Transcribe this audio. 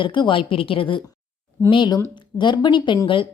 வாய்ப்பிருக்கிறது. மேலும் கர்ப்பிணி பெண்கள்.